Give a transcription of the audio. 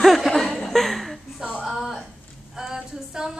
So to sum